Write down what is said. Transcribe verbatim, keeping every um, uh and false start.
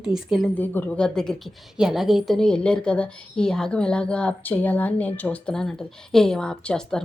తీసుకెళ్ళింది గురువుగారి దగ్గరికి. ఎలాగైతేనే వెళ్ళారు కదా, ఈ యాగం ఎలాగ ఆప్ చేయాలా అని నేను చూస్తున్నాను అంటది. ఏం ఆప్ చేస్తారు?